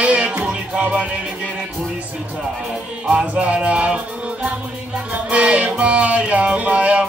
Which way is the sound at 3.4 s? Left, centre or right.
Right.